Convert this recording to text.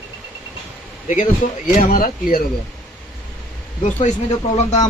देखिए दोस्तों ये हमारा क्लियर हो गया। दोस्तों इसमें जो प्रॉब्लम था।